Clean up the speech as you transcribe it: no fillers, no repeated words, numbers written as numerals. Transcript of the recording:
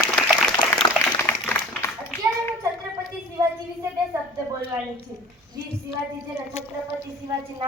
અત્યારે હું છત્રપતિ શિવાજી વિશે બે શબ્દ બોલવાની છું. વીર શિવાજી, જેને છત્રપતિ શિવાજી.